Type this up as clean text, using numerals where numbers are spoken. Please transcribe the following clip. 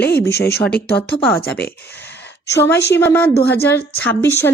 এই বিষয়ে সঠিক তথ্য পাওয়া যাবে। সময়সীমা 2026 সাল।